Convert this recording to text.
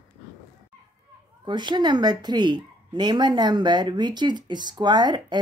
Question number 3. Name a number which is square